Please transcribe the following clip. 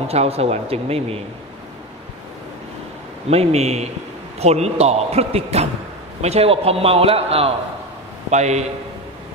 ชาวสวรรค์จึงไม่มี ผลต่อพฤติกรรมไม่ใช่ว่าพอเมาแล้วอ้าว ไป